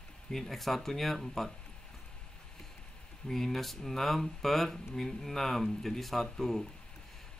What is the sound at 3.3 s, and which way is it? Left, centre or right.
Speech, centre.